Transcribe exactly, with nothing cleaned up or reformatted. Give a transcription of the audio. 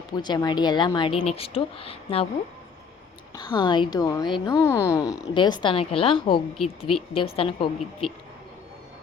ಪೂಜೆ ಮಾಡಿ ಎಲ್ಲ ಮಾಡಿ ನೆಕ್ಸ್ಟು ನಾವು ಇದು ಏನು ದೇವಸ್ಥಾನಕ್ಕೆಲ್ಲ ಹೋಗಿದ್ವಿ, ದೇವಸ್ಥಾನಕ್ಕೆ ಹೋಗಿದ್ವಿ.